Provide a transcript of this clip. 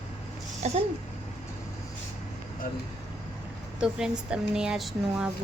અસલ. તો ફ્રેન્ડ્સ, તમને આજનો આ.